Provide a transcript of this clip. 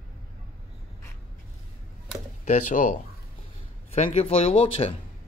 That's all. Thank you for your watching.